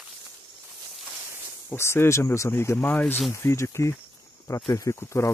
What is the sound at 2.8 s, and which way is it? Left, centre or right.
Speech, left.